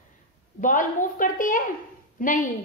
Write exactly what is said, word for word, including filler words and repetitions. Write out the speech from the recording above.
Ball move करती है? नहीं।